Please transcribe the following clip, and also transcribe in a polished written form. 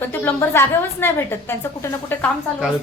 पण ते प्लंबर जागेवरच नाही भेटत, त्यांचं कुठे ना कुठे काम चालू असतं.